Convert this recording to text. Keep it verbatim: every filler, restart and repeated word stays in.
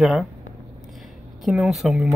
Já que não são mil.